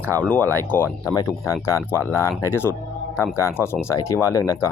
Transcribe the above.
ข่าวรั่วไหลก่อนทำให้ถูกทางการกวาดล้างในที่สุดท่ามกลางข้อสงสัยที่ว่าเรื่องดังกล่าว